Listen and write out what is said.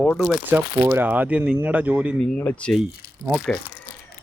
Board വെച്ചാൽ പോരാ, ആദ്യം നിങ്ങളുടെ ജോലി നിങ്ങൾ ചെയ്. ഓക്കെ.